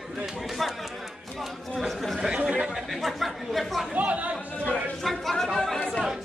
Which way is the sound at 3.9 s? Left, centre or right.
Right.